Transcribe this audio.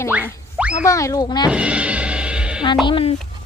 นี่มาเบิ่งให้ลูกนะ อันนี้มัน